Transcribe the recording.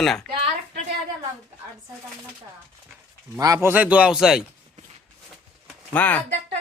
না। মা পোষাই দোয়াও চাই মা।